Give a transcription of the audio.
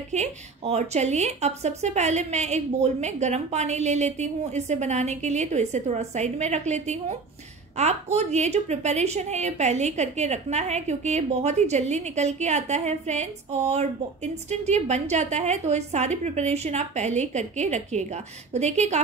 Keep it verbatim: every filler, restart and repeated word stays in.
रखें। और चलिए अब सबसे पहले मैं एक बोल में गर्म पानी ले लेती हूँ इसे बनाने के लिए, तो इसे थोड़ा साइड में रख लेती हूँ। आपको ये जो प्रिपरेशन है ये पहले ही करके रखना है क्योंकि ये बहुत ही जल्दी निकल के आता है फ्रेंड्स और इंस्टेंट ये बन जाता है। तो इस सारी प्रिपरेशन आप पहले ही करके रखिएगा। तो देखिए।